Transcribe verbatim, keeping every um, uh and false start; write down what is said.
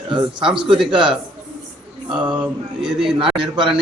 సాంస్కృతిక ఆ, ఇది నా నేర్పాలని.